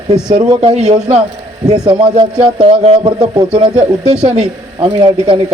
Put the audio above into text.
हे सर्व काही योजना हे समाजाच्या तळागाळापर्यंत पोहोचवण्याच्या उद्देशाने आम्ही या ठिकाणी.